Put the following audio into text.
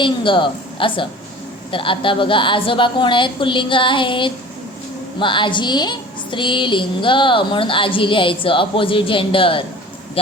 लिंग असं. तर आता बघा, आजोबा कोण आहेत? पुल्लिंग आहेत. मग आजी स्त्रीलिंग, म्हणून आजी लिहायचं, अपोजिट जेंडर.